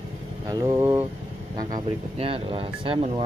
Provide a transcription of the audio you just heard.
Lalu langkah berikutnya adalah saya menuang.